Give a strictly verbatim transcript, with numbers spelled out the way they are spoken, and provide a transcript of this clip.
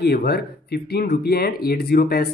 Gave her fifteen rupee and eight zero paise.